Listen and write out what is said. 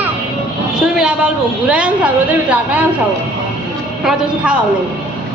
সুরমিলা বলবো ঘুরে আনসাও, রোদের ভিতরে আঁকায় আনসাও, আমার তো কিছু খাওয়াও নেই।